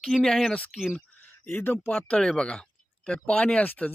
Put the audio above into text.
Skin आहे ना, skin एकदम पातळ आहे बघा, त्यात पाणी असतं.